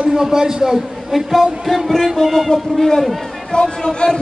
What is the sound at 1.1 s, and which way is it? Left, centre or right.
Speech, centre.